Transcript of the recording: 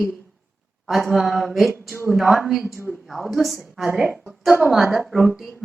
ಅಥವಾ veg, non veg ಯಾವುದೂ ಸರಿ, ಆದ್ರೆ ಉತ್ತಮವಾದ ಪ್ರೋಟೀನ್.